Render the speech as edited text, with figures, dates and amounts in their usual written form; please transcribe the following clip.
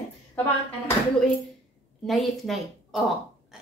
طبعا أنا هعمله إيه؟ ني في ني.